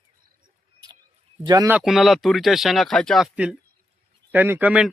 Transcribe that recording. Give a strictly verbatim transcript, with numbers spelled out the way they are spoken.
ज्यांना कुणाला तुरीच्या शेंगा खायच्या असतील त्यांनी कमेंट.